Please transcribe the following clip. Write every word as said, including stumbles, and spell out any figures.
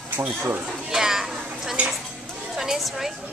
Twenty-three. Yeah, twenty, twenty-three.